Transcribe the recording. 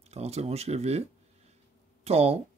Então, vocês vão escrever tall.